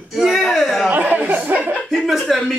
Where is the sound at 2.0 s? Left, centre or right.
Centre.